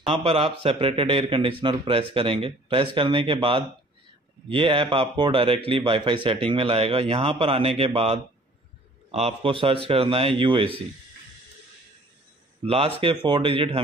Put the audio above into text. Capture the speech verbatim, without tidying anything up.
यहाँ पर आप separated air conditioner press करेंगे। प्रेस करने के बाद ये ऐप आपको directly wifi setting में लाएगा। यहाँ पर आने के बाद आपको सर्च करना है U A C. Last के फोर डिजिट।